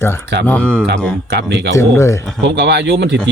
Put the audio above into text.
ครับ เนาะ ครับผม กลับนี่ก็ เต็มเลย โอ้ ผมก็ว่าอยู่มันสิ